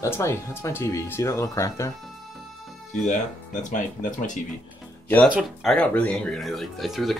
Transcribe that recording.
That's my TV. You see that little crack there? See that? That's my TV. Yeah, that's what I got really angry and I threw the